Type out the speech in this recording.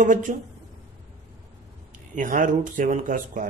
बच्चों, यहाँ √7 का स्क्वायर।